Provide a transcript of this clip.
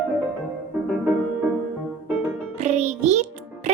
Привіт!